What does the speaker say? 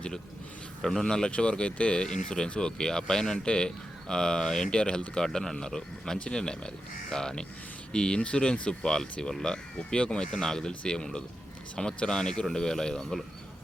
2.5 లక్షల వరకు అయితే ఇన్సూరెన్స్ ఓకే. ఆ పైన అంటే ఎన్టీఆర్ హెల్త్ కార్డు అని అన్నారు. మంచి నిర్ణయం అది. కానీ ఈ ఇన్సూరెన్స్ పాలసీ వల్ల ఉపయోగం అయితే నాకు తెలిసి ఏముండదు. సంవత్సరానికి 2500.